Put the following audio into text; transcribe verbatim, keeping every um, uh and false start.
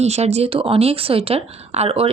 ঈশার যেহেতু অনেক সোয়েটার আর ওর।